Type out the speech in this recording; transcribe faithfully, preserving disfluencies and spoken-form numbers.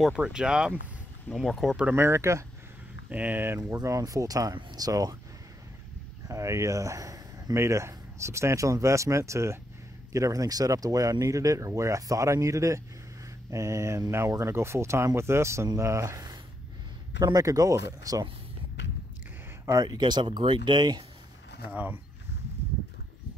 Corporate job, no more corporate America, and we're going full time. So I uh, made a substantial investment to get everything set up the way I needed it, or where I thought I needed it. And now we're gonna go full time with this, and uh, we're gonna make a go of it. So, all right, you guys have a great day. Um,